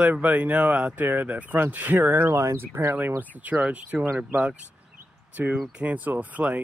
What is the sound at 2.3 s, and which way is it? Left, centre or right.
Speech, right.